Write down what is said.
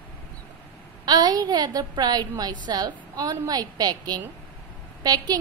I rather pride myself on my packing. Packing.